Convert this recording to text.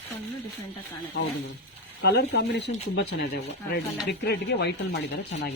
ಒಂದು ಡಿಫ್ರೆಂಟ್ ಆಗಿ ಕಾಣುತ್ತೆ. ಹೌದು madam, colour combination ತುಂಬಾ ಚೆನ್ನಾಗಿದೆ. ರೆಡ್, ಬ್ರಿಕ್ ರೆಡ್ಗೆ ವೈಟ್ ಅಲ್ಲಿ ಮಾಡಿದ್ದಾರೆ, ಚೆನ್ನಾಗಿದೆ.